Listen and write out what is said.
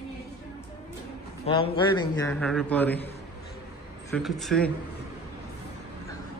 Well, I'm waiting here, everybody. As you could see.